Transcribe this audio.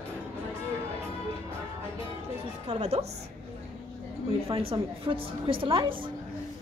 With Calvados, we find some fruits crystallized.